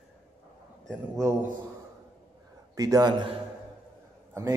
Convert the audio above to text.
Then we'll be done. I may